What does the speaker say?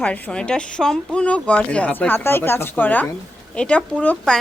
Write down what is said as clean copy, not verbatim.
Version, এটা সম্পূর্ণ gorgeous, হাতায় কাজ করা। এটা পুরো।